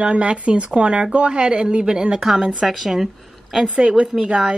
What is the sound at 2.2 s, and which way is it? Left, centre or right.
A woman's voice, centre.